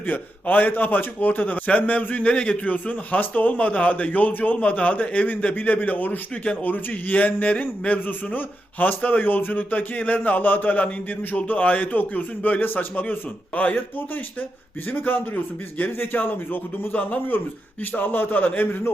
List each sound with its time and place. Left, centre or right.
0.1 s a man's voice: left
2.3 s a man's voice: centre
6.4 s a man's voice: centre
14.9 s a man's voice: left